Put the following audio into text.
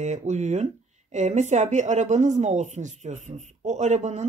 Uyuyun. Mesela bir arabanız mı olsun istiyorsunuz? O arabanın